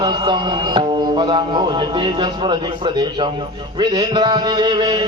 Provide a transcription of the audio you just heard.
पदाम्भोज तेजस्वरदिक्प्रदेशं विधेन्द्रादिदेवे.